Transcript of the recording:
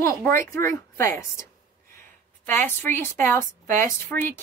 Want breakthrough? Fast. Fast for your spouse, fast for your